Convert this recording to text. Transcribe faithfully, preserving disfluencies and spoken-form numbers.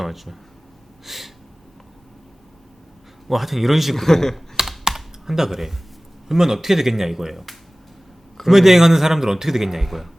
맞죠. 뭐 하여튼 이런 식으로 한다 그래. 그러면 어떻게 되겠냐 이거예요. 구매 대행하는 사람들은 어떻게 되겠냐 이거야.